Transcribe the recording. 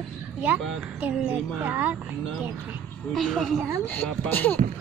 Ya, 4, 5, 6, 7, 8.